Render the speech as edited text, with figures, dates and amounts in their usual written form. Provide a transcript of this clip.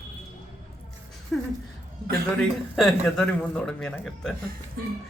ಗೆದ್ದೋರಿಗೆ ಮುಂದೆ ನೋಡಮ್ ಏನಾಗುತ್ತೆ.